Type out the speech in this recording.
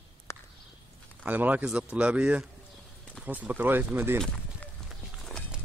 على المراكز الطلابية لفحوص البكالوريا في المدينة.